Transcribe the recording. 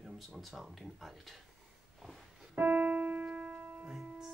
Und zwar um den Alt. 1,